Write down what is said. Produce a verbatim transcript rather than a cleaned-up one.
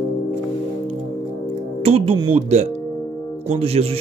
Tudo muda quando Jesus